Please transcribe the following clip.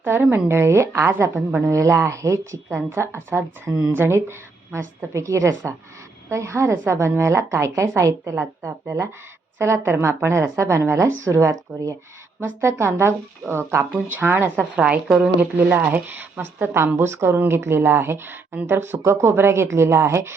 तर मंडळी, आज आपण बनवलेला आहे चिकनचा असा झणझणीत मस्तपैकी रसा. तर हा रसा बनवायला काय काय साहित्य लागतं आपल्याला, चला तर मग आपण रसा बनवायला सुरुवात करूया. मस्त कांदा कापून छान असा फ्राय करून घेतलेला आहे, मस्त तांबूस करून घेतलेला आहे. नंतर सुकं खोबरं घेतलेलं आहे.